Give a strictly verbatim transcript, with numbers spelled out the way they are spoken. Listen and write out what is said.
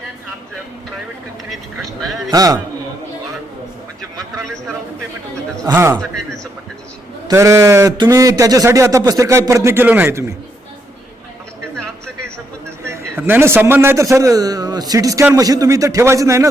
आमच्या प्रायव्हेट कंपनीची प्रश्न आहे आणि हां. म्हणजे मंत्रालय स्तरावर पेमेंट होतं त्याचं. हां. आमचा काही नाही संबंध त्याच्याशी. तर अ, तुम्ही त्याच्यासाठी आता पस्तर काही प्रयत्न केलो नाही तुम्ही? त्याचा आमचा काही संबंधच नाही ते. नाही ना, संबंध नाही तर sir, C T scan machine तुम्ही इथं ठेवायचं नाही ना.